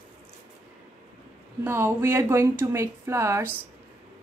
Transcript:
Now we are going to make flowers.